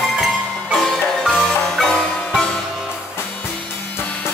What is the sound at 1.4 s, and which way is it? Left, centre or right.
Music, centre.